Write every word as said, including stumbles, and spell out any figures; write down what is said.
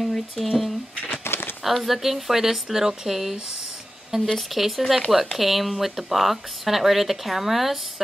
Routine. I was looking for this little case, and this case is like what came with the box when I ordered the cameras.